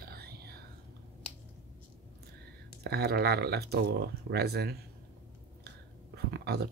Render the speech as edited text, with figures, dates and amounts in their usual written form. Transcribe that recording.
So I had a lot of leftover resin from other